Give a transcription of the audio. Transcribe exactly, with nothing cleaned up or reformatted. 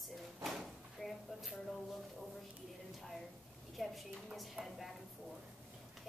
Sitting. Grandpa Turtle looked overheated and tired. He kept shaking his head back and forth.